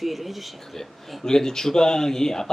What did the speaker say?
주의를 해주셔야 돼요. 그래요. 네. 우리가 이제 주방이 아파트.